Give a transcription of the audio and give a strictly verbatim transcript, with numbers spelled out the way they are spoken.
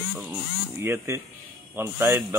ইয়েতে পঞ্চায়েত।